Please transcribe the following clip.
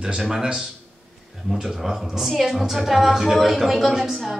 3 semanas es mucho trabajo, ¿no? Sí, es mucho trabajo y muy condensado.